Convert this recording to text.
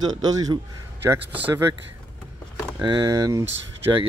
Does these Jakks Pacific and Jack.